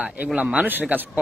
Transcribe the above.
এগুলা মানুষের কাছে।